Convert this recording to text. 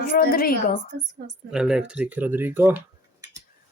Rodrigo. Electric Rodrigo.